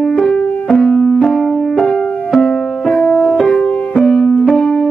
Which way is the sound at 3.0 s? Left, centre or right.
Left.